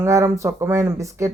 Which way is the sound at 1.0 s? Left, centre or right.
Right.